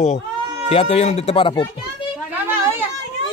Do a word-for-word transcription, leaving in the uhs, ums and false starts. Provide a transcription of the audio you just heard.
Fíjate bien dónde te paras, Pop.